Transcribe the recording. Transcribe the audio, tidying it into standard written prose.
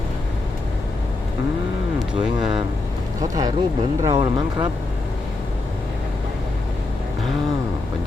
สวยงาม เขาถ่ายรูปเหมือนเราหรือมั้งครับ อ้าวบรร